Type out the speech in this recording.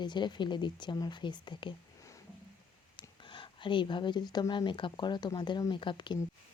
ঝেড়ে ফেলে দিচ্ছি আমার ফেস থেকে। আর এইভাবে যদি তোমরা মেকআপ করো, তোমাদেরও মেকআপ কিন্তু।